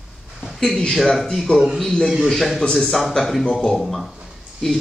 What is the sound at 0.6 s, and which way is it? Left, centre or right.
Speech, centre.